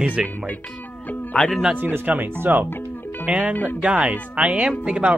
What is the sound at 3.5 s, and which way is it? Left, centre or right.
Speech, left.